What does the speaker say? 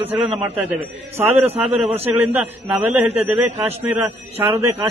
ಕೆಲಸಗಳನ್ನ ಮಾಡ್ತಾ ಇದ್ದೇವೆ. ಸಾವಿರ ಸಾವಿರ ವರ್ಷಗಳಿಂದ ನಾವೆಲ್ಲ ಹೇಳ್ತಾ ಇದ್ದೇವೆ, ಕಾಶ್ಮೀರ ಶಾರದೆ.